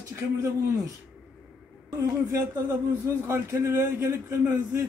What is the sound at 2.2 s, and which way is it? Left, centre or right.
A man's voice, right.